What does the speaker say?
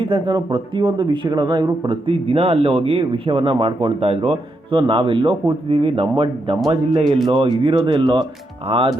ತನಕ ಪ್ರತಿಯೊಂದು ವಿಷಯಗಳನ್ನು ಇವರು ಪ್ರತಿದಿನ ಅಲ್ಲಿ ಹೋಗಿ ವಿಷಯವನ್ನು ಮಾಡ್ಕೊಳ್ತಾ ಇದ್ರು. ಸೊ ನಾವೆಲ್ಲೋ ಕೂತಿದ್ದೀವಿ, ನಮ್ಮ ನಮ್ಮ ಜಿಲ್ಲೆ ಎಲ್ಲೋ, ಇದಿರೋದು ಎಲ್ಲೋ. ಆ.